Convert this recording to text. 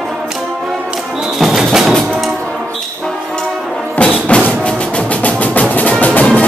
(no speech)